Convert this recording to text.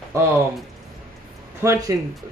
Punching.